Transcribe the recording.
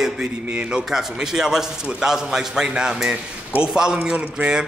Biddy, man. No cap. So make sure y'all rush this to 1,000 likes right now, man. Go follow me on the gram.